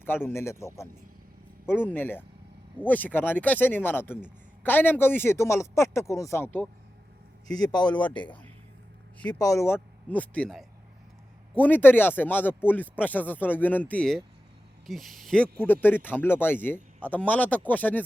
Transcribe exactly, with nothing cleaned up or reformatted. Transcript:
काढून नेल्यात लोकांनी, पळून नेल्या. वशी करणारी कशाने म्हणा तुम्ही, काय नेमका विषय तुम्हाला स्पष्ट करून सांगतो. ही जी पाऊलवाट आहे का, ही पाऊलवाट नुसती नाही. कोणीतरी असं आहे, माझं पोलीस प्रशासनाला विनंती आहे की हे कुठंतरी थांबलं पाहिजे. आता मला तर कशानेच.